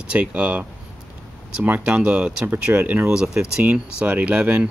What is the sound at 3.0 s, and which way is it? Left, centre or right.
Speech, centre.